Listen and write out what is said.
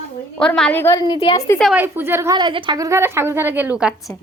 ওর মালিক ওর নিতে আসতেছে ওই পুজোর ঘরে, যে ঠাকুর ঘরে, ঠাকুর ঘরে গিয়ে লুকাচ্ছে।